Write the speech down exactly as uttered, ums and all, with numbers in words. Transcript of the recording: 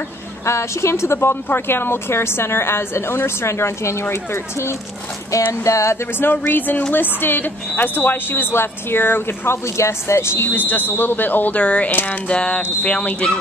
Uh, she came to the Baldwin Park Animal Care Center as an owner surrender on January thirteenth, and uh, there was no reason listed as to why she was left here. We could probably guess that she was just a little bit older and uh, her family didn't